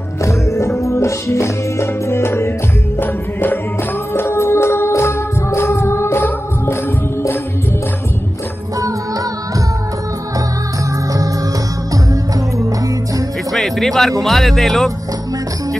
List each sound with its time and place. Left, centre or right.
0.2 s music: left
11.9 s music: right
13.5 s music: centre
14.2 s speech: centre